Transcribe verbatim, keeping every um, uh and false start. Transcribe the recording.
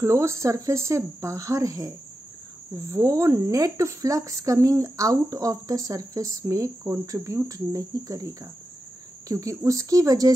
Close surface से बाहर है, वो net flux coming out of the surface में कंट्रीब्यूट नहीं करेगा, क्योंकि उसकी वजह।